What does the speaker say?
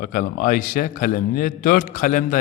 Bakalım Ayşe kalemli 4 kalem.